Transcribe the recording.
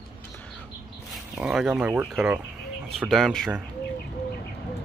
Well, I got my work cut out. That's for damn sure.